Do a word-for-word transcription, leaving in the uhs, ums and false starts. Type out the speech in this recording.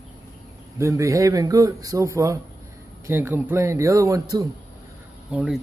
Been behaving good so far. Can't complain. The other one too. Only